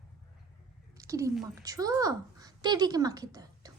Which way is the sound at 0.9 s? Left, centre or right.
Centre.